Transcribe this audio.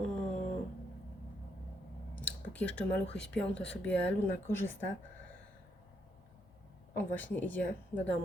Póki jeszcze maluchy śpią, to sobie Luna korzysta. O, właśnie idzie do domu.